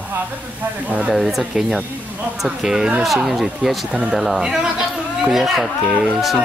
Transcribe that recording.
Daws txoj kev nyuaj siab nyuaj ntsws thiab tsis tag li ntawd los kuj yog qhov kev sib.